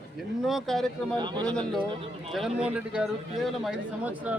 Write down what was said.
ఎన్నో కార్యక్రమాలు పులివెందుల్లో జగన్మోహన్ రెడ్డి గారు కేవలం 5 సంవత్సరాలు.